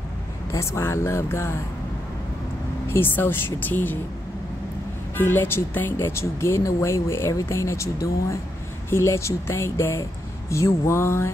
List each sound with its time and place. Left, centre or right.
0.5 s speech: left
2.9 s speech: left
5.1 s speech: left